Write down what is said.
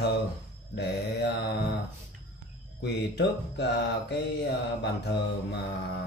Thờ để quỳ trước cái bàn thờ mà.